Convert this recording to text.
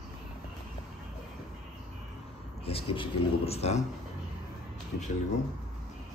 Για σκύψε και λίγο μπροστά. Σκύψε λίγο.